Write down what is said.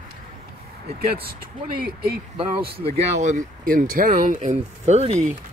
It gets 28 miles to the gallon in town and 30